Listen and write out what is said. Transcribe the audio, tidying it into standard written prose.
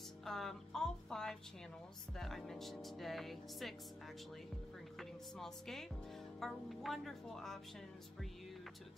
All 5 channels that I mentioned today, 6 actually, for including the Smallscape, are wonderful options for you to